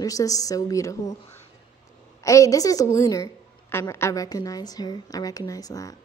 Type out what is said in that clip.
They're just so beautiful. Hey, this is Lunar. I recognize her. I recognize that.